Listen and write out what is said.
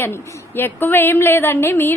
అని. ఎక్కువ ఏం లేదండి, మీరు.